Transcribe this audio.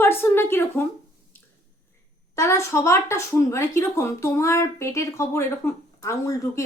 পার্সনরা কীরকম, তারা সবারটা শুনবে, মানে কীরকম তোমার পেটের খবর এরকম আঙুল ঢুকিয়ে।